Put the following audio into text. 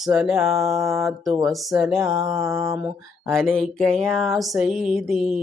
സ്വലാത്തു വസ്സലാമു അലൈക യാ സയ്യിദി.